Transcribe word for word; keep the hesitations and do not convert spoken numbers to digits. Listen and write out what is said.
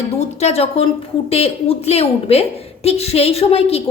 দুধটা যখন ফুটে উতলে উঠবে ঠিক সেই সময় কি।